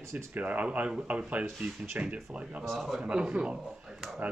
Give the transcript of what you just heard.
It's good. I would play this, but you can change it for like other stuff, no matter what you want.